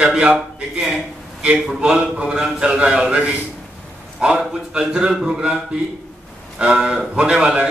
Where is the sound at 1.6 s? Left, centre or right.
Centre.